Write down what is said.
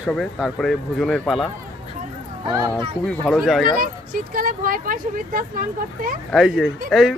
হবে, তারপরে ভোজনের পালা। আর খুবই ভালো জায়গা। শীতকালে ভয় পায় সুবিধা স্নান করতে। এই যে এই।